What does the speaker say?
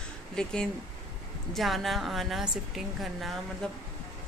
लेकिन जाना आना, शिफ्टिंग करना, मतलब।